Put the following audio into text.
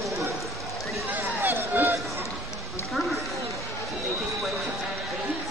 We need Jackson Ruskoff of Hermiston to make his way to mat 8.